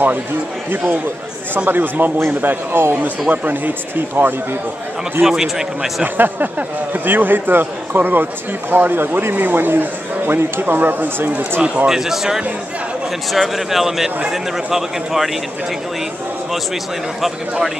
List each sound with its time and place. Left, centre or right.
1.7 s speech: right
2.1 s a man's voice: right
5.2 s a man's voice: centre
6.1 s a man's voice: right
11.6 s speech: right
11.9 s a man's voice: centre